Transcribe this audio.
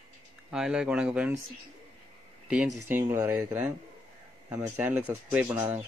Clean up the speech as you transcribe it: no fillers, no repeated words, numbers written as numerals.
எல்லாருக்கும் வணக்கம் friends. TN16 வரவேற்கிறேன். நம்ம சேனலுக்கு சப்ஸ்கிரைப் பண்ணாதவங்க.